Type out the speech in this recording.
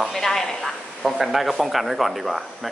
ไม่ได้อะไรละ ป้องกันได้ก็ป้องกันไว้ก่อนดีกว่านะ